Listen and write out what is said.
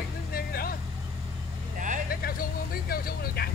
Đi đó. Cái cao su không biết cao su được chạy.